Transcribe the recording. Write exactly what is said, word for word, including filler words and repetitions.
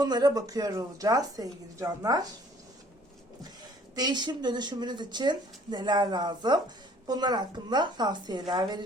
Bunlara bakıyor olacağız sevgili canlar. Değişim dönüşümünüz için neler lazım? Bunlar hakkında tavsiyeler vereceğim.